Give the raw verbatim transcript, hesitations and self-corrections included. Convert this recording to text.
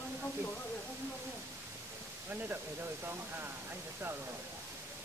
阮咧就下落去讲啊，啊伊就走咯。